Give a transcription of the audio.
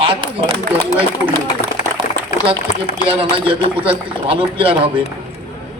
কিন্তু জনি ভাই করিয়েছে, কোথার থেকে প্লেয়ার আনা যাবে, কোথার থেকে ভালো প্লেয়ার হবে।